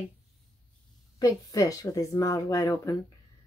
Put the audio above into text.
Big fish with his mouth wide open.